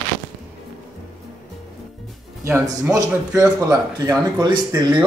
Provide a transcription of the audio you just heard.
Για να τη ζυμώσουμε πιο εύκολα και για να μην κολλήσει τελείως,